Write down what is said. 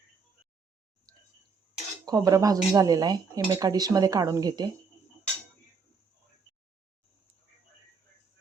खोबरं भाजून झालेलं आहे, हे मी एका डिशमध्ये काढून घेते.